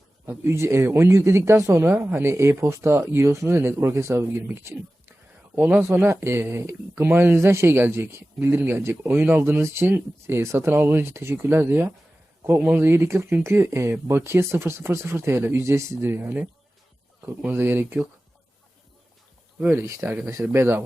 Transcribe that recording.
Bak, oyunu yükledikten sonra hani e-posta giriyorsunuz ya network hesabı girmek için. Ondan sonra Gmail'inizden şey gelecek. Bildirim gelecek. Oyun aldığınız için, satın aldığınız için teşekkürler diyor. Korkmanıza gerek yok çünkü bakiye 000 TL ücretsizdir yani. Korkmanıza gerek yok. Böyle işte arkadaşlar, bedava.